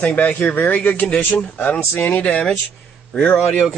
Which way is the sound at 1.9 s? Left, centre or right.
Left.